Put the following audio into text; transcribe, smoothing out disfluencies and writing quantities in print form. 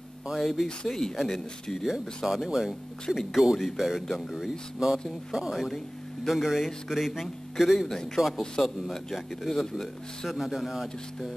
By ABC, and in the studio beside me, wearing an extremely gaudy pair of dungarees, Martin Fry. Gaudy. Dungarees, good evening. Good evening. It's a trifle sudden, that jacket is, isn't it? Sudden, I don't know, I just...